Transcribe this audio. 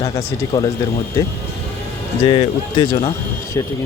Dhaka city কলেজদের মধ্যে যে উত্তেজনা সেটি।